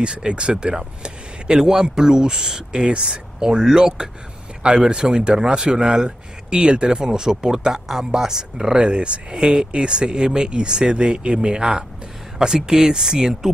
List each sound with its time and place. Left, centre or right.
0.0 s speech: right
1.6 s speech: centre
3.4 s speech: right
5.2 s speech: right
7.1 s speech: centre